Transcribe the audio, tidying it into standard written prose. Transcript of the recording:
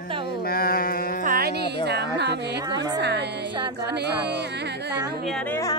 Tảu phái ꞌnị dăm ꞌnọng ꞌnị ꞌcốn sai ꞌcọ ꞌnị ải ꞌhặc ơi.